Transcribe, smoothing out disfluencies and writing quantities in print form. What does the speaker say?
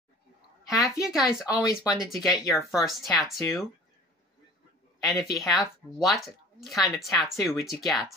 Have you guys always wanted to get your first tattoo? And if you have, what kind of tattoo would you get?